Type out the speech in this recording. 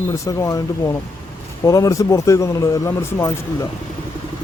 മെഡിസിനൊക്കെ വാങ്ങിയിട്ട് പോകണം. കുറേ മെഡിസിൻ പുറത്തേക്ക് തന്നിട്ടുണ്ട്, എല്ലാ മെഡിസിൻ വാങ്ങിച്ചിട്ടില്ല.